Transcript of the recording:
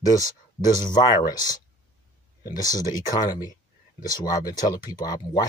This virus. And this is the economy. This is why I've been telling people I'm watching.